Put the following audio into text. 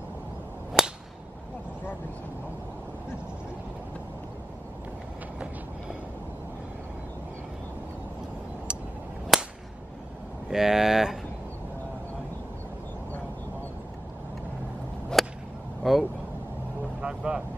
Yeah. Oh. Came back.